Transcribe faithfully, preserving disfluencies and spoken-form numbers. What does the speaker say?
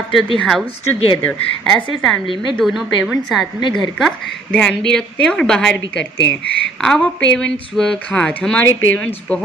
After the house together. ऐसे family में दोनों पेरेंट्स साथ में घर का ध्यान भी रखते हैं और बाहर भी करते हैं। Our parents work hard. हमारे पेरेंट्स बहुत।